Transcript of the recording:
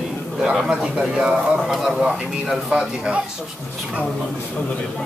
برحمتك يا أرحم الراحمين. الفاتحة.